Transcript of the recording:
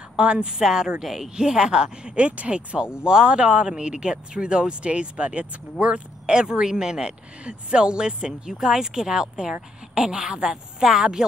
on Saturday. Yeah, it takes a lot out of me to get through those days, but it's worth every minute. So listen, you guys get out there and have a fabulous